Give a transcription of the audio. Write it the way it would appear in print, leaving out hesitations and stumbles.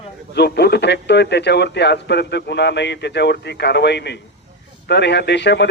जो बूट फेकतोय त्याच्यावरती आजपर्यंत गुन्हा नाही, त्याच्यावरती कारवाई नाही. तर ह्या देशामध्ये.